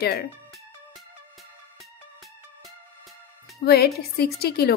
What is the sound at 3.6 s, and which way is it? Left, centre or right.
A woman's voice, left.